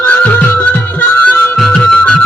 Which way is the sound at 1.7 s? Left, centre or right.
Centre.